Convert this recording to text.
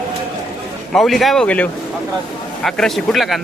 माऊली, काय भाव गेले हो? 1100. कुठला कांदा?